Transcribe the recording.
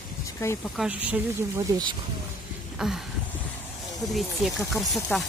Чекай, я покажу ще людям водичку. А, подивіться, яка красота.